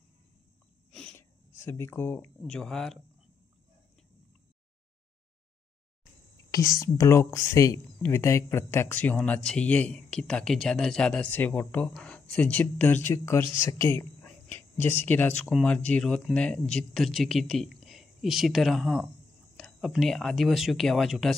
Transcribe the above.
सभी को जोहार। किस ब्लॉक से विधायक प्रत्याशी होना चाहिए कि ताकि ज़्यादा से ज़्यादा से वोटों से जीत दर्ज कर सके, जैसे कि राजकुमार जी रोत ने जीत दर्ज की थी, इसी तरह अपने आदिवासियों की आवाज़ उठा।